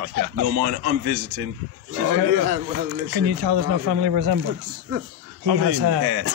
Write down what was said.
No, mine, I'm visiting. Oh, yeah, well, listen, Can you tell there's no family resemblance? He has hair.